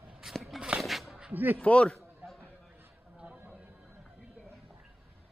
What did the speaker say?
4.